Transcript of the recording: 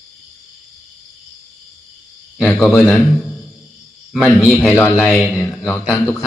ၵွပ်ႈပိူဝ်ႈၼၼ် မၼ်းဢမ်ႇမီးၽႂ်လွတ်ႈလႆႈၼႆႉ လွင်ႈတၢင်းတုၵ်ႉၶ